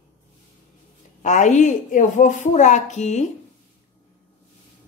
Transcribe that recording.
Aí, eu vou furar aqui.